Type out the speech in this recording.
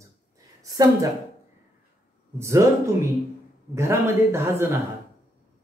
समजा जर तुम्ही घरामध्ये 10 जण आहात.